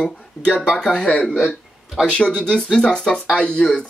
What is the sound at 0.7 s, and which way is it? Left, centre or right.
Speech, centre.